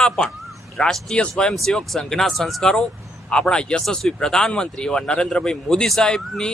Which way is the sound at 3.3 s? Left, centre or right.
Centre.